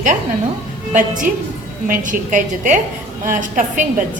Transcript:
ಈಗ ನಾನು ಬಜ್ಜಿ ಮೆಣಸಿನ್ಕಾಯಿ ಜೊತೆ ಸ್ಟಫಿಂಗ್ ಬಜ್ಜಿ.